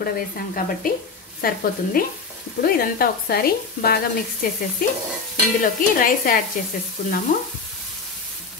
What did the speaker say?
కూడా వేసాం కాబట్టి సరిపోతుంది. ఇప్పుడు ఇదంతా ఒకసారి బాగా మిక్స్ చేసేసి ఇందులోకి రైస్ యాడ్ చేసేసుకుందాము.